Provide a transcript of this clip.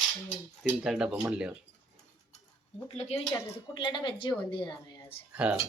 3 तास डबा म्हणल्यावर. उठलं की विचारते ते कुठल्या डब्यात जेवण देणार आहे आज. हा.